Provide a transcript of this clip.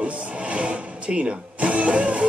Tina.